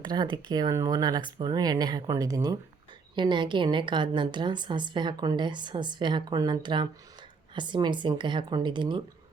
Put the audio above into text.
ನಂತರ ಅದಕ್ಕೆ ಒಂದು 3-4 ಸ್ಪೂನು ಎಣ್ಣೆ ಹಾಕ್ಕೊಂಡಿದ್ದೀನಿ. ಎಣ್ಣೆ ಹಾಕಿ ಎಣ್ಣೆ ಕಾದ ನಂತರ ಸಾಸಿವೆ ಹಾಕ್ಕೊಂಡೆ. ಸಾಸಿವೆ ಹಾಕ್ಕೊಂಡ ನಂತರ ಹಸಿಮೆಣಸಿನ್ಕಾಯಿ ಹಾಕ್ಕೊಂಡಿದ್ದೀನಿ.